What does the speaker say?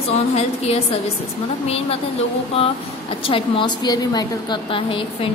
On health care services, मतलब main बात है लोगों का अच्छा एटमॉस्फेयर भी मैटर करता है, एक।